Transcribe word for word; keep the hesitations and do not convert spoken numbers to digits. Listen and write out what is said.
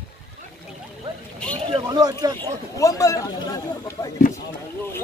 ஒன்பது.